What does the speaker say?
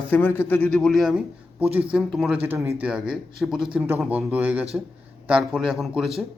সেমের ক্ষেত্রে যদি বলি আমি, 25 সেম তোমরা যেটা নিতে আগে, সেই 25 সেমটা এখন বন্ধ হয়ে গেছে। তার ফলে এখন করেছে।